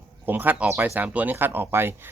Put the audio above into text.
ผมคัดออกไป 3 ตัวนี้คัดออกไป